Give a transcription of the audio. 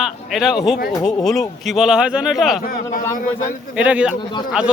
এটা হুলু কি বলা হয় জানো? এটা কি?